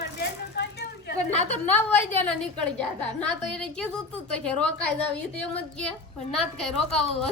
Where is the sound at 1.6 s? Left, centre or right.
Centre.